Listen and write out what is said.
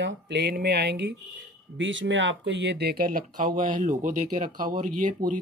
Plane में आएंगी। बीच में आपको ये देकर रखा हुआ है, लोगो देकर रखा हुआ, और ये पूरी।